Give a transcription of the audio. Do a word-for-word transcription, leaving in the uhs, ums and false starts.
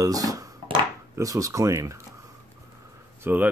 This was clean. So that